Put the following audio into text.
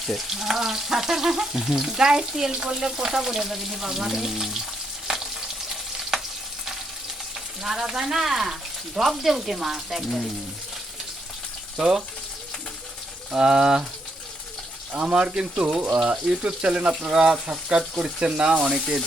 হ্যাঁ, তাছাড়া গায়ে তেল পড়লে পোষা পড়ে যাবে নি বাবা রে। নাড়া যায় না, ঢপ দিয়ে উঠে মাছ একবারে। তো আমার কিন্তু ইউটিউব চ্যানেল আপনারা সাবস্ক্রাইব করছেন না অনেকে।